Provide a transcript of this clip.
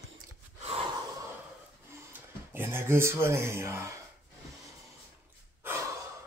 Getting that good sweat in, y'all.